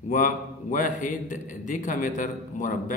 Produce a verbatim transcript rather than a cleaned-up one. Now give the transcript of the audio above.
وواحد ديكامتر مربع.